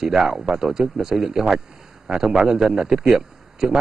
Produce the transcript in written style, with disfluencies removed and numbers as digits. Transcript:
Chỉ đạo và tổ chức xây dựng kế hoạch thông báo nhân dân là tiết kiệm. Trước mắt.